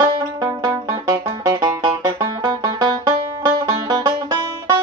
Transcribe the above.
(no speech)